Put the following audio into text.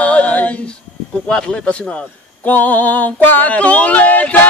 Com quatro letras assinadas. Com quatro letras.